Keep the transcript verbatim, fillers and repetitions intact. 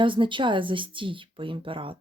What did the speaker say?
Означає застій по імператору.